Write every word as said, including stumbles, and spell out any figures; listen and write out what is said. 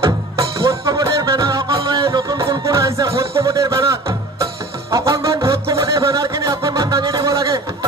Vote কমিটিৰ banner সকলোৱে নতুন কোন কোন আহিছে, ভোট কমিটিৰ বেনাৰ অকণমান, ভোট কমিটিৰ বেনাৰখিনি অকণমান দাঙি দিব লাগে।